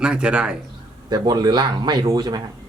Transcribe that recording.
น่าจะได้ แต่บนหรือล่างไม่รู้ใช่ไหมฮะ